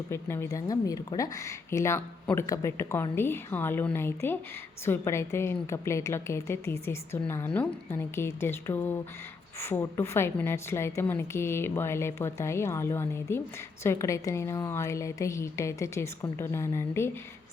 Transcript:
పెట్టిన విధంగా మీరు కూడా ఇలా ఉడకబెట్టుకోండి ఆలూనైతే. సో ఇప్పుడైతే ఇంకా ప్లేట్లోకి అయితే తీసేస్తున్నాను. మనకి జస్ట్ 4 to 5 మినిట్స్లో అయితే మనకి బాయిల్ అయిపోతాయి ఆలు అనేది. సో ఇక్కడైతే నేను ఆయిల్ అయితే హీట్ అయితే చేసుకుంటున్నానండి.